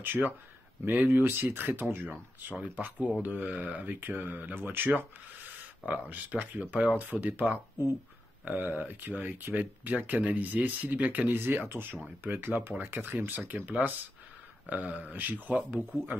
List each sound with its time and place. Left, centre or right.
0.0 s speech: right